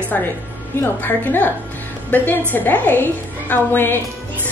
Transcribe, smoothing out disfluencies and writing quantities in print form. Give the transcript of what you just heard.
Started, you know, perking up. But then today I went.